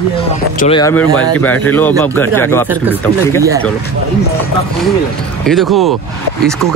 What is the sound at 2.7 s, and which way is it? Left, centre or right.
Speech, centre.